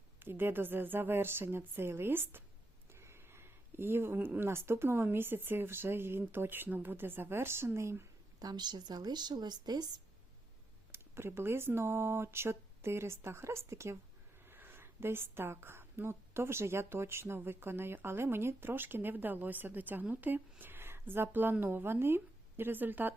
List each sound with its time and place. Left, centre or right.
0.2 s a woman's voice: right
2.9 s a sound: right
4.4 s a woman's voice: right
8.4 s a woman's voice: right
10.9 s speech: right
14.4 s a woman's voice: right